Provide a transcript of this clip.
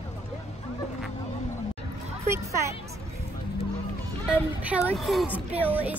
Quick fact. Pelican's bill is